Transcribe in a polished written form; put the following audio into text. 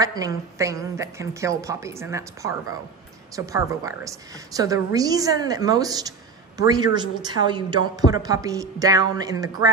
Threatening thing that can kill puppies, and that's parvo. So parvovirus. So the reason that most breeders will tell you don't put a puppy down in the grass.